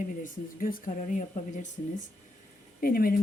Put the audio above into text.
Bilirsiniz. Göz kararı yapabilirsiniz. Benim elim.